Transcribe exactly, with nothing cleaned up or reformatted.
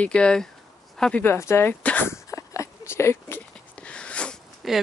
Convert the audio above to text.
You go. Happy birthday. I'm joking. Yeah.